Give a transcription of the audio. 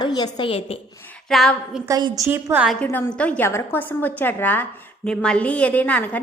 SI అయితే. ఇంకా ఈ జీపు ఆగడంతో ఎవరి కోసం వచ్చాడురా, నేను మళ్ళీ ఏదైనా అనగానే.